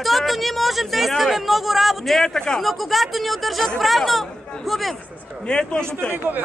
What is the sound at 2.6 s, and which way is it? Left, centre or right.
Speech, centre.